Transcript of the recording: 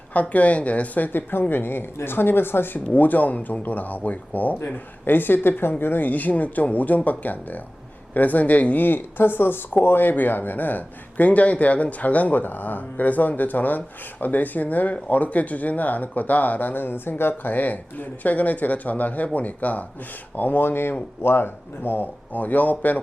학교에 이제 SAT 평균이 1245점 정도 나오고 있고 ACT 평균은 26.5점밖에 안 돼요. 그래서 이제 이 테스트 스코어에 비하면은 굉장히 대학은 잘 간 거다. 그래서 이제 저는 내신을 어렵게 주지는 않을 거다라는 생각하에 최근에 제가 전화를 해보니까 어머님 왈, 뭐 영어 빼놓고.